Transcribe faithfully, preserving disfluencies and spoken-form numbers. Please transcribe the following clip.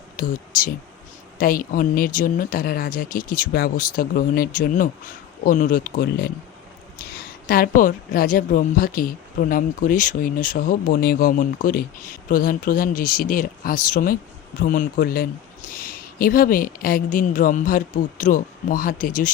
হচ্ছে। তাই অন্নের জন্য তারা রাজাকে কিছু ব্যবস্থা গ্রহণের জন্য অনুরোধ করলেন। তারপর রাজা ব্রহ্মাকে প্রণাম করে সৈন্যসহ বনে গমন করে প্রধান প্রধান ঋষিদের আশ্রমে ভ্রমণ করলেন। এভাবে একদিন ব্রহ্মার পুত্র মহাতেজস্বী।